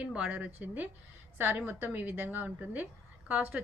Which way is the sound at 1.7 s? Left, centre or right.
Right.